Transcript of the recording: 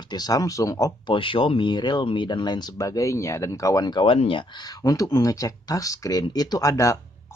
Samsung, Oppo, Xiaomi, Realme, dan lain sebagainya, dan kawan-kawannya. Untuk mengecek touchscreen itu ada.